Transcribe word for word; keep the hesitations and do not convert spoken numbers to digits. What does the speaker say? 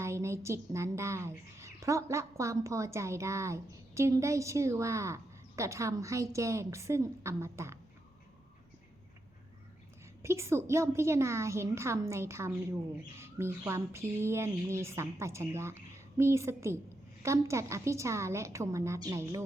ในจิตนั้นได้ เพราะละความพอใจได้ จึงได้ชื่อว่ากระทำให้แจ้งซึ่งอมตะ ภิกษุย่อมพิจารณาเห็นธรรมในธรรมอยู่ มีความเพียร มีสัมปชัญญะ มีสติ กำจัดอภิชฌาและโทมนัสในโลก